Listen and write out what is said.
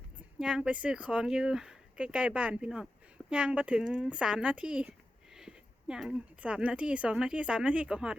ย่างไปซื้อของอยู่ใกล้ๆบ้านพี่น้องย่างบ่ถึง3 นาที ย่าง3 นาที2 นาที3 นาทีก็ฮอด